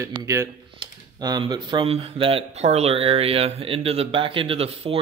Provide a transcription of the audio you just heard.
Didn't get. But from that parlor area into the back into the